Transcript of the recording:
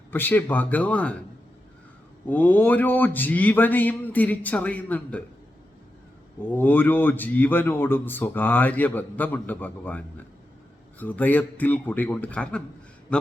പക്ഷേ ഭഗവാൻ ഓരോ ജീവനെയും തിരിച്ചറിയുന്നുണ്ട്. ഓരോ ജീവനോടും സ്വകാര്യ ബന്ധമുണ്ട് ഭഗവാന്, ഹൃദയത്തിൽ കുടികൊണ്ട്. കാരണം